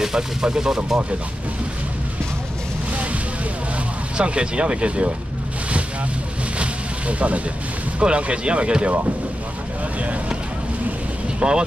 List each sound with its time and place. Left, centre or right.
0.0 s speech: centre
4.2 s speech: right
6.6 s a sound: right
8.0 s speech: right
11.3 s speech: right